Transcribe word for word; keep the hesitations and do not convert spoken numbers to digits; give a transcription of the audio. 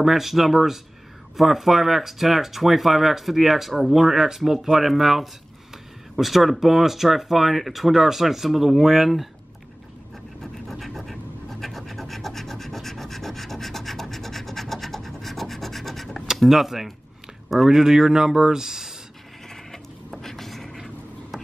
Match numbers, five, five X, ten X, twenty-five X, fifty X, or one hundred X multiplied amount. We'll start a bonus, try to find a twenty dollar sign symbol to win. Nothing. All right, we do your numbers.